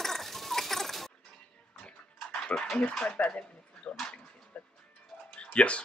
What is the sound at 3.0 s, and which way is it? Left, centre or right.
Speech, left.